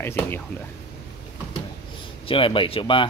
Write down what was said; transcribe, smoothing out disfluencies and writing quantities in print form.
Gì nhiều nữa. Chiếc này 7,3 triệu.